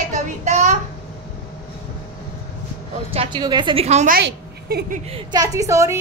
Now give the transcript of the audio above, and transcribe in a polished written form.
कविता। और चाची को कैसे दिखाऊं भाई? चाची सॉरी।